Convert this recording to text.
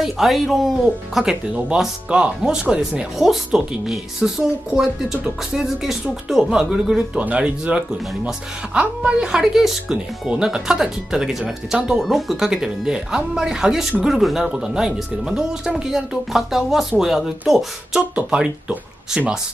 アイロンをかけて伸ばすか、もしくはですね、干す時に裾をこうやってちょっと癖付けしとくと、まあぐるぐるっとはなりづらくなります。あんまり激しくね、こうなんかただ切っただけじゃなくて、ちゃんとロックかけてるんで、あんまり激しくぐるぐるなることはないんですけど、まあどうしても気になると方はそうやると、ちょっとパリッとします。